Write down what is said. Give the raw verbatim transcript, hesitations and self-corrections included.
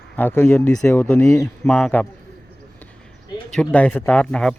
เครื่องยนต์ดีเซลตัวนี้มากับ ชุดไดสตาร์ทนะครับ